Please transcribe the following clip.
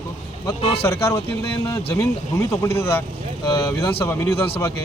ಮತ್ತು ಸರ್ಕಾರ ವತಿಯಿಂದ ಏನು ಜಮೀನು ಭೂಮಿ ತೊಗೊಂಡಿದ್ದದ ವಿಧಾನಸಭಾ, ಮಿನಿ ವಿಧಾನಸಭಾಕ್ಕೆ.